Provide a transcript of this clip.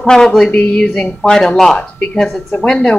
Probably be using quite a lot because it's a window.